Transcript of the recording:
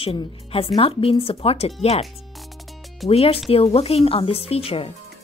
Has not been supported yet. We are still working on this feature.